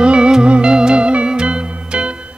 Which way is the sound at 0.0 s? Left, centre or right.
Right.